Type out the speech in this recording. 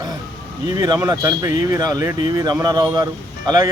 ఈవి రమణ చనిపోయి లేట్ ఈవి రమణారావు గారు, అలాగే.